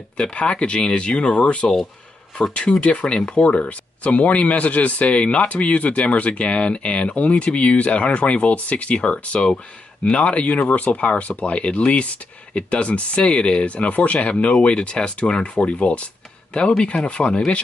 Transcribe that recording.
The packaging is universal for two different importers. Some warning messages say not to be used with dimmers again and only to be used at 120 volts, 60 hertz. So not a universal power supply. At least it doesn't say it is. And unfortunately, I have no way to test 240 volts. That would be kind of fun. Maybe I should